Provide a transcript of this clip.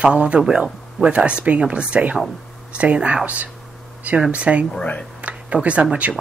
Follow the will with us being able to stay home, stay in the house. See what I'm saying? Right. Focus on what you want.